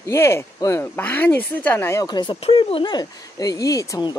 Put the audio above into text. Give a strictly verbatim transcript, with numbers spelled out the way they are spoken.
예, 어, 많이 쓰잖아요. 그래서 풀분을 이 정도.